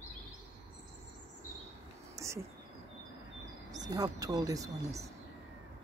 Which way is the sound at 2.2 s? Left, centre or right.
Centre.